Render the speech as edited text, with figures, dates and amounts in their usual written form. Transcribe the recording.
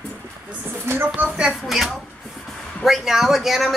This is a beautiful fifth wheel. Right now, again, I'm